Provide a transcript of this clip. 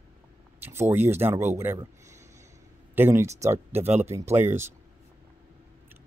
4 years down the road, whatever. They're going to need to start developing players.